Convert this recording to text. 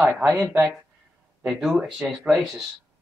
High impact, they do exchange places.